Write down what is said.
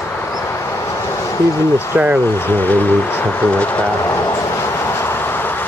Even the starlings know they need something like that.